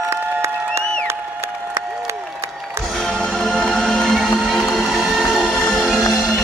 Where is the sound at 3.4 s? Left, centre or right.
Centre.